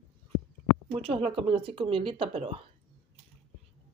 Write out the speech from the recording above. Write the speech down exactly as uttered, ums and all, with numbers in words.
Muchos la comen así con mielita, pero.